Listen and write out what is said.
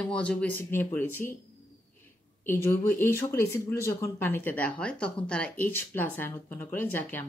এবং অজৈব অ্যাসিড নিয়ে পড়েছি। এই সকল অ্যাসিডগুলো যখন পানিতে দেওয়া হয় তখন তারা H+ ion উৎপন্ন করে, যাকে আমরা